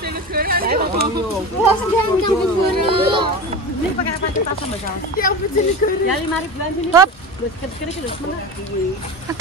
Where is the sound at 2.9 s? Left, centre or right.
Centre.